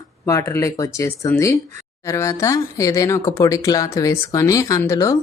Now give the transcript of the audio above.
వాటర్లోకి వచ్చేస్తుంది. తర్వాత ఏదైనా ఒక పొడి క్లాత్ వేసుకొని అందులో